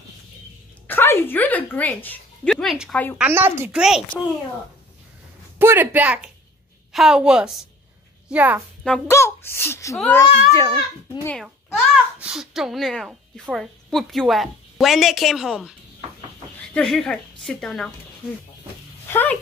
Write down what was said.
Caillou, you're the Grinch. You're the Grinch, Caillou. I'm not the Grinch. Put it back how it was. Yeah. Now go sit your ass down now. Sit down now before I whip you at. When they came home. They're here, Caillou. Sit down now. Hi.